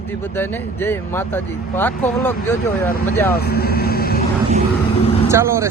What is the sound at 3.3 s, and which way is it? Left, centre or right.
Vehicle, left.